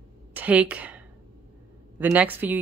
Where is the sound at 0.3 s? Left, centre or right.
Centre.